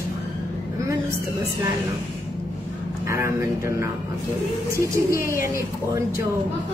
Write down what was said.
ምን ውስጥ መስላል ነው? ኧረ ምንድን ነው? Okay ቲጂዬ የኔ ቆንጆ።